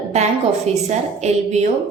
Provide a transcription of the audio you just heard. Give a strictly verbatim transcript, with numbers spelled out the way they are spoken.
Bank officer, L B O.